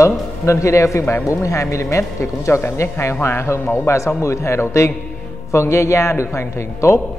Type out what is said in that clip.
Nên khi đeo phiên bản 42mm thì cũng cho cảm giác hài hòa hơn mẫu 360 thế hệ đầu tiên. Phần dây da được hoàn thiện tốt.